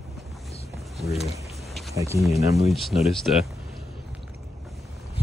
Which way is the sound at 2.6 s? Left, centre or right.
Centre.